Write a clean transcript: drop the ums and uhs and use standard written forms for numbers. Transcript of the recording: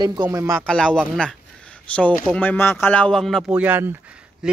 Kung may mga kalawang na. So kung may mga kalawang na po yan,